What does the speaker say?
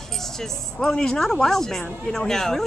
He's just... Well, and he's not a wild man. You know, he's really